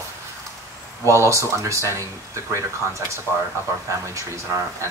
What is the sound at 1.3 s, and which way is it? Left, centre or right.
Speech, right.